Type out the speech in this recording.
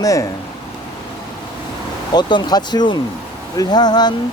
어떤 가치론을 향한.